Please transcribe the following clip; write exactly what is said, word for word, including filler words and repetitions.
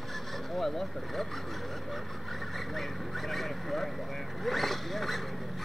Oh, I lost a glove to you. Okay. Right, but I gotta figure out that. Yeah, yeah.